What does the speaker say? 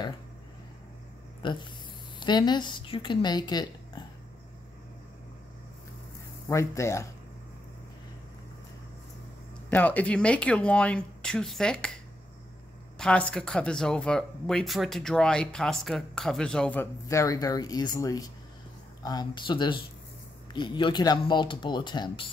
The thinnest you can make it, right there. Now, if you make your line too thick, Posca covers over. Wait for it to dry. Posca covers over very, very easily. So you can have multiple attempts.